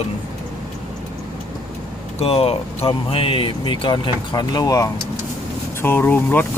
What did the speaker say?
ก็ทำให้มีการแข่งขันระหว่าง โชว์รูมรถ